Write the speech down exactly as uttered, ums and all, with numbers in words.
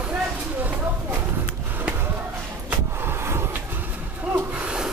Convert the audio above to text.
Brasil, até o ponto.